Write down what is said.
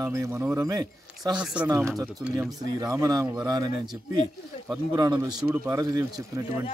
మనోరమే సహస్రనామ తత్తుల్యం శ్రీ రామనామ వరానని అని చెప్పి పద్మపురాణంలో శివుడు పార్వతీదేవికి చెప్పినటువంటి.